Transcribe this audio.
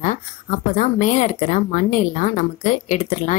அப்போ தான் மேலே இருக்கிற மண் எல்லாம் நமக்கு எடுத்துடலாம்.